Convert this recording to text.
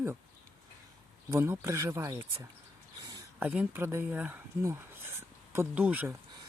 Воно приживається. А він продає, ну, по дуже.